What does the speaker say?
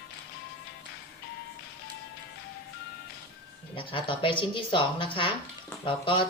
นี่นะคะ ต่อไปชิ้นที่2นะคะ เราก็